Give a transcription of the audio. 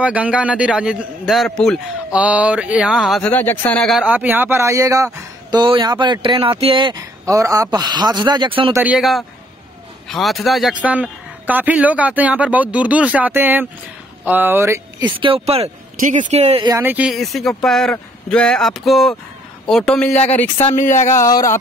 गंगा नदी राजेंद्र पुल और यहाँ हाथदा जंक्शन है। अगर आप यहाँ पर आइएगा तो यहाँ पर ट्रेन आती है और आप हाथदा जंक्शन उतरिएगा। हाथदा जंक्शन काफ़ी लोग आते हैं यहाँ पर, बहुत दूर दूर से आते हैं। और इसके ऊपर ठीक इसके यानी कि इसी के ऊपर जो है आपको ऑटो मिल जाएगा, रिक्शा मिल जाएगा और आप।